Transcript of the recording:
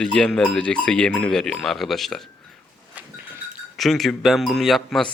Yem verilecekse yemini veriyorum arkadaşlar. Çünkü ben bunu yapmazsam